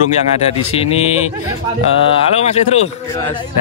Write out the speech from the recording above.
Yang ada di sini. Halo Mas Petro.